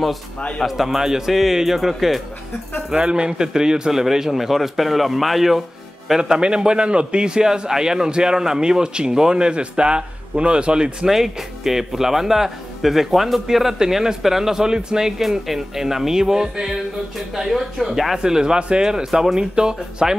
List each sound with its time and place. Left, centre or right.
0.7 s a man's voice: centre
1.8 s a man's voice: centre
2.9 s a man's voice: right; by 5.6 s centre
6.2 s speech: right
11.1 s a man's voice: centre
15.2 s a woman's voice: centre
17.4 s a woman's voice: centre
18.2 s speech: right